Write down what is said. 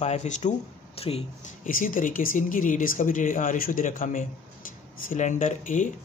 5:3। इसी तरीके से इनकी रेडियस का भी रेशो दे रखा हमें, सिलेंडर ए।